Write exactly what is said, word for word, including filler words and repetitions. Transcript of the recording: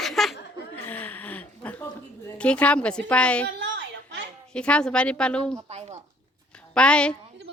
ขี้ข้ามกับสิไป ขี้ข้ามสบายดีป้าลุง ไปบ่ ไป.